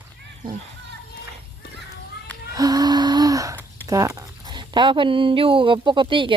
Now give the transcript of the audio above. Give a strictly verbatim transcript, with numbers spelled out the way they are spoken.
ก็ ถ้าเพิ่นอยู่กับปกติ